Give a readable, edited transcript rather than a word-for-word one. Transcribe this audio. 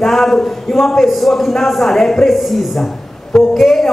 E uma pessoa que Nazaré precisa, porque é